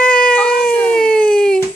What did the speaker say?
Awesome.